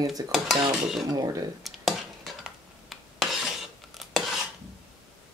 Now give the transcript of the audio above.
It to cook down a little bit more to.